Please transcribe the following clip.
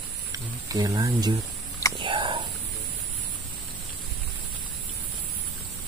Oke, lanjut. Ya.